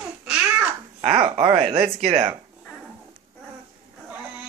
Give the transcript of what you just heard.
Out. Out. All right, let's get out.